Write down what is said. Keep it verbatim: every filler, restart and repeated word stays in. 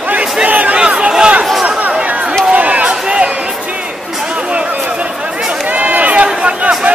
베이스! 베이스 잡아! 그렇지!